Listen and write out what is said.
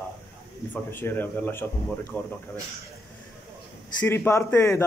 Mi fa piacere aver lasciato un buon ricordo anche a me. Si riparte.